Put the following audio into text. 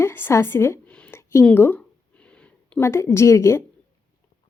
ಸಾಸಿವೆ, ಇಂಗು ಮತ್ತು ಜೀರಿಗೆ.